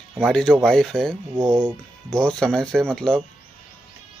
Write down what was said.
हमारी जो वाइफ है वो बहुत समय से मतलब।